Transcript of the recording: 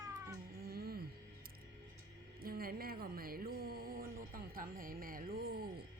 ยังไงแม่ก็ไม่รู้ หนูต้องทำให้แม่รู้